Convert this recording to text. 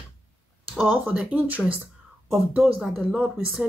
or for the interest of those that the Lord will send.